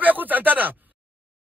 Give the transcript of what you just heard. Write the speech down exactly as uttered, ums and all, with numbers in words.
Abeiku Santana.